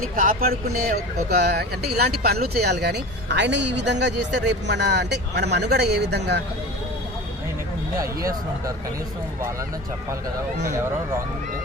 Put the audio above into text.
కాపాడుకునే ఒక అంటే ఇలాంటి పనులు చేయాలి. కానీ ఆయన ఈ విధంగా చేస్తే రేపు మన అంటే మన మనుగడ ఏ విధంగా? ఆయనకు ఉండే ఐఏఎస్ ఉంటారు, కనీసం వాళ్ళన్నా చెప్పాలి కదా. ఒకళ్ళు ఎవరో రాంగ్.